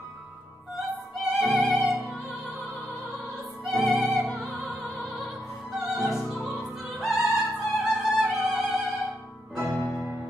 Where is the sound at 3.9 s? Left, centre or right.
Centre.